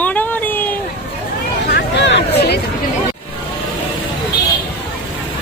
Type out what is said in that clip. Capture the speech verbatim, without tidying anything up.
রে, ফাঁকা আছে।